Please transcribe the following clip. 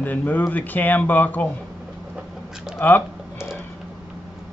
And then move the cam buckle up.